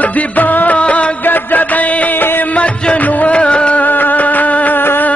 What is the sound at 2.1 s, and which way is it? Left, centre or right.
Music, left.